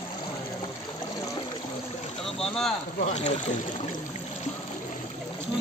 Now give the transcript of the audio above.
Bana.